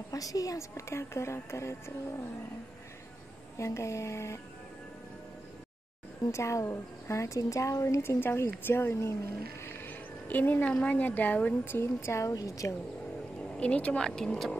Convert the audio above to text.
Apa sih yang seperti agar-agar itu? Yang kayak cincau. Hah, cincau, ini cincau hijau ini nih. Ini namanya daun cincau hijau. Ini cuma dincep.